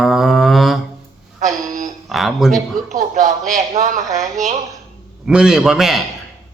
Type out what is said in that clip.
อัน มื้อนี้ แม่จุดธูปดอกแรกเนาะ มหาเฮง มื้อนี้บ่แม่